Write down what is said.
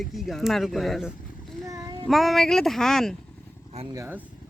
কি গাছ? নাড়ু করে আরো। মামা এগুলো ধান। ধান গাছ।